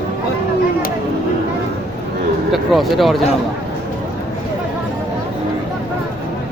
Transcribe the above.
এটা ক্রস, এটা অরিজিনাল না।